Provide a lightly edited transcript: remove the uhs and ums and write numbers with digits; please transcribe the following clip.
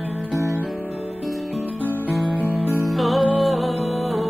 Oh.